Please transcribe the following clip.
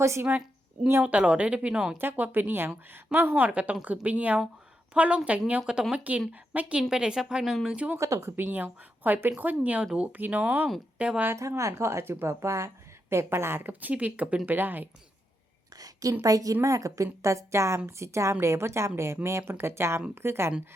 ข้อยสิมักเหี่ยวตลอดเลยเด้อพี่น้อง จักว่าเป็นอิหยัง มาฮอดก็ต้องขึ้นไปเหี่ยว พอลงจากเหี่ยวก็ต้องมากิน มากินไปได้สักพักหนึ่ง 1 ชั่วโมงก็ต้องขึ้นไปเหี่ยว ข้อยเป็นคนเหี่ยวดุพี่น้อง แต่ว่าทางร้านเขาอาจจะแบบว่าแปลกประหลาดกับชีวิตก็เป็นไปได้ กินไปกินมาก็เป็นตาจาม สิจามแด่บ่จามแด่ แม่เพิ่นก็จามคือกัน